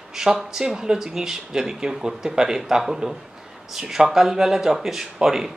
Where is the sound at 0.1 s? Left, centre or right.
Centre.